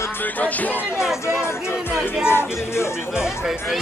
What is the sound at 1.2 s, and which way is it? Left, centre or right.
Music, left.